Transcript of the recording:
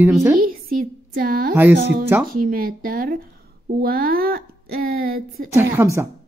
مثلا؟ فيه 6 هاي 6. سنتيمتر و تحت 5.